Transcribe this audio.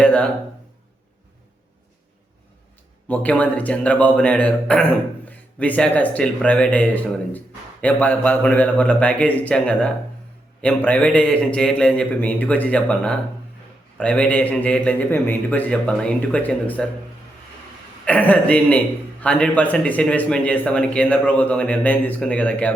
లేదా ముఖ్యమంత్రి చంద్రబాబు నాయుడు గారు విశాఖ స్టీల్ ప్రైవేటైజేషన్ గురించి ఏం 11,000 కోట్ల ప్యాకేజ్ ఇచ్చాం కదా, ఏం ప్రైవేటైజేషన్ చేయట్లేదని చెప్పి మీ ఇంటికి వచ్చి చెప్పాలనా? ప్రైవేటైజేషన్ చేయట్లేదని చెప్పి మీ ఇంటికి వచ్చి చెప్పాలనా? ఇంటికి వచ్చేందుకు సార్? దీన్ని 100% డిస్ఇన్వెస్ట్మెంట్ చేస్తామని కేంద్ర ప్రభుత్వం ఒక నిర్ణయం తీసుకుంది కదా.